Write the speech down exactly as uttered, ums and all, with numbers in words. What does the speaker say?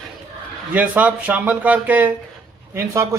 ये सब शामिल करके इन सब को।